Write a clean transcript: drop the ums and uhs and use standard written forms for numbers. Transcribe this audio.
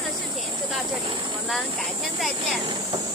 的视频就到这里，我们改天再见。